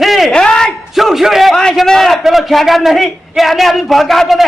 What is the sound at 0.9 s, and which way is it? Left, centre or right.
A man's voice, centre.